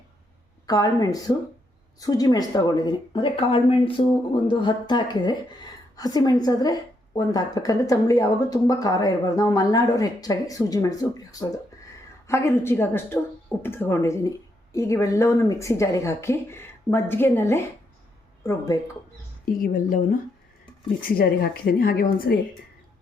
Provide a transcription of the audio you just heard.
ಕಾಳು ಮೆಣಸು, ಸೂಜಿ ಮೆಣಸು ತೊಗೊಂಡಿದ್ದೀನಿ. ಅಂದರೆ ಕಾಳು ಮೆಣಸು ಒಂದು 10 ಹಾಕಿದರೆ, ಹಸಿ ಮೆಣಸಾದರೆ ಒಂದು ಹಾಕ್ಬೇಕಂದ್ರೆ ತಂಬುಳಿ ಯಾವಾಗಲೂ ತುಂಬ ಖಾರ ಇರಬಾರ್ದು. ನಾವು ಮಲೆನಾಡೋರು ಹೆಚ್ಚಾಗಿ ಸೂಜಿ ಮೆಣಸು ಉಪಯೋಗಿಸೋದು. ಹಾಗೆ ರುಚಿಗಾಗಷ್ಟು ಉಪ್ಪು ತಗೊಂಡಿದ್ದೀನಿ. ಈಗ ಇವೆಲ್ಲವನ್ನು ಮಿಕ್ಸಿ ಜಾರಿಗೆ ಹಾಕಿ ಮಜ್ಜಿಗೆನಲ್ಲೇ ರುಬ್ಬಬೇಕು. ಈಗ ಇವೆಲ್ಲವನ್ನು ಮಿಕ್ಸಿ ಜಾರಿಗೆ ಹಾಕಿದ್ದೀನಿ. ಹಾಗೆ ಒಂದ್ಸರಿ.